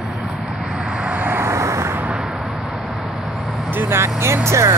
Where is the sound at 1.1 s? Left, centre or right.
Right.